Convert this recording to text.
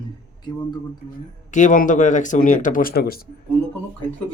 কে বন্ধ করতে পারে? কে বন্ধ করে রাখছে, উনি একটা প্রশ্ন করছে। কোনো কোনো ক্ষেত্র।